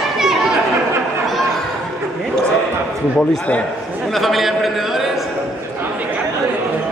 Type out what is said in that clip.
Futbolista. Una familia de emprendedores.